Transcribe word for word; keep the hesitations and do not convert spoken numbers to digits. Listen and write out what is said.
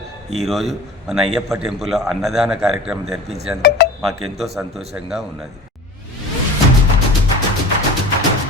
ఈరోజు మన అయ్యప్ప టెంపుల్లో అన్నదాన కార్యక్రమం జరిపించినందుకు మాకెంతో సంతోషంగా ఉన్నది.